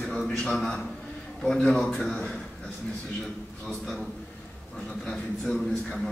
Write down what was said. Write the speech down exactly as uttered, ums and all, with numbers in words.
Rozmýšľam na pondelok. Ja si myslím, že zostavu možno trafím celú dneska.